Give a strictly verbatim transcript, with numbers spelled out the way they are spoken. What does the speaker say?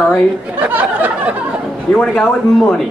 All right? You want a guy with money.